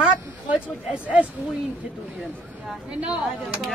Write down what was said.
Hakenkreuz- und SS-Ruin tätowieren. Ja, genau.